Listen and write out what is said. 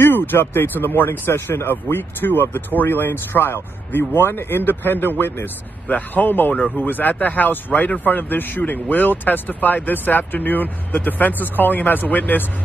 Huge updates in the morning session of week 2 of the Tory Lanez trial. The one independent witness, the homeowner who was at the house right in front of this shooting, will testify this afternoon. The defense is calling him as a witness.